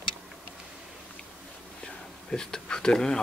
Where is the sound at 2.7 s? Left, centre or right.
Centre.